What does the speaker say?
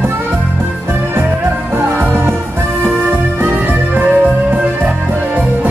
(no speech)